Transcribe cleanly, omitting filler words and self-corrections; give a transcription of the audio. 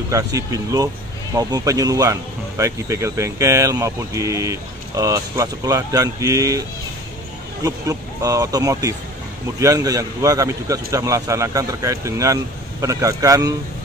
Edukasi binluh maupun penyuluhan, baik di bengkel-bengkel maupun di sekolah-sekolah dan di klub-klub otomotif. Kemudian yang kedua, kami juga sudah melaksanakan terkait dengan penegakan